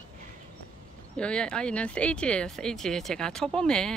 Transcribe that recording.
여기 아이는 세이지예요. 세이지. 제가 초봄에